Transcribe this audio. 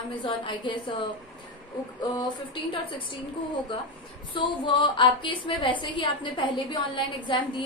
Is on I guess 15 और 16 को होगा। सो वो आपके इसमें वैसे ही आपने पहले भी ऑनलाइन एग्जाम दिए।